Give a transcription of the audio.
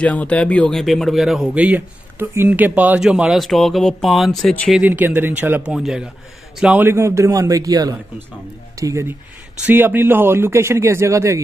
जो है वो तय भी हो गए, पेमेंट वगैरह हो गई है। तो इनके पास जो हमारा स्टॉक है वो 5 से 6 दिन के अंदर इंशाल्लाह पहुंच जाएगा। अस्सलाम वालेकुम अब्दुलरहमान भाई, ਕੀ ਹਾਲ है? ठीक है जी। ਤੁਸੀਂ ਆਪਣੀ ਲਾਹੌਰ ਲੋਕੇਸ਼ਨ ਕਿਸ ਜਗ੍ਹਾ ਤੇ ਹੈਗੀ?